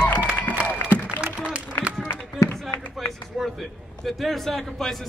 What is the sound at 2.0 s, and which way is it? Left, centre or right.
Music, left.